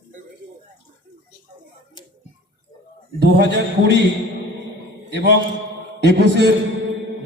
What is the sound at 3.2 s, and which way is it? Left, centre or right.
Speech, right.